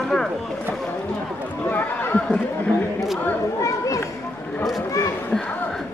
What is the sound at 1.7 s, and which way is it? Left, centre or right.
Speech, left.